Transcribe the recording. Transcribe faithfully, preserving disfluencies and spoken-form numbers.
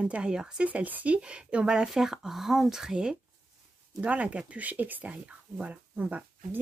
Intérieure, c'est celle-ci, et on va la faire rentrer dans la capuche extérieure. Voilà, on va bien.